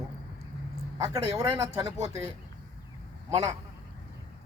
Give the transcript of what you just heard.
అక్కడ ఎవరైనా చనిపోతే మన.